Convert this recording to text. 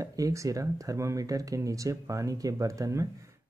एक सिरा थर्मामीटर के नीचे पानी के बर्तन में